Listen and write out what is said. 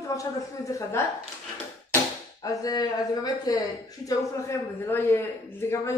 עכשיו תעשו את זה חזק, אז זה באמת פשוט יעוף לכם, וזה לא יהיה, זה גם לא.